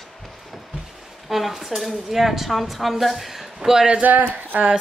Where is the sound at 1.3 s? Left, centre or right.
Centre.